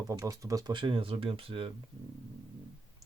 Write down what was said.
Po prostu bezpośrednio zrobiłem sobie.